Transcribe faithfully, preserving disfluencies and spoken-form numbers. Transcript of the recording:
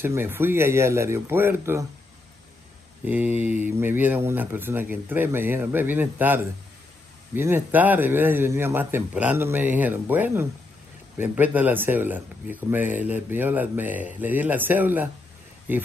Me fui allá al aeropuerto y me vieron unas personas que entré, me dijeron, ve, vienes tarde, vienes tarde, hubieras venido más temprano, me dijeron. Bueno, me presta la cédula. Me, le, pidió la, me, le di la cédula.